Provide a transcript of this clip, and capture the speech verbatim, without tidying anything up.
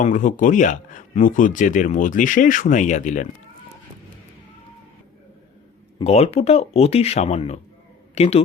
সংগ্রহ করিয়া মুখুজ্জেদের মজলিসে শুনাইয়া দিলেন। গল্পটা অতি সামান্য, কিন্তু।